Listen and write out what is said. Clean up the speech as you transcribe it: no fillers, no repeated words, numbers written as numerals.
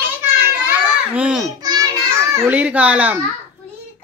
குளிர்காலம்.